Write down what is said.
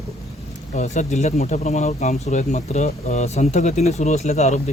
Sir, जिल्ह्यात मोठ्या प्रमाणावर काम सुरू आहेत, मात्र संथ गतीने सुरू असल्याचा आरोप.